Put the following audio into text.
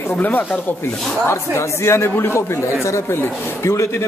პრობლემა აქ არ ყოფილა. არც დაზიანებული ყოფილა, არც არაფერი. ბიულეტინები.